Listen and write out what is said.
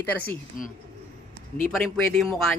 Letter C. Hindi pa rin pwede yung mukha.